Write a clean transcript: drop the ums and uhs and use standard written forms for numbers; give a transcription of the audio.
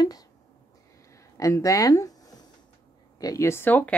And then get your silk